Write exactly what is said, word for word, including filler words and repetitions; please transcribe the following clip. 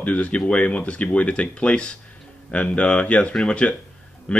Do this giveaway and want this giveaway to take place. And uh, yeah, that's pretty much it.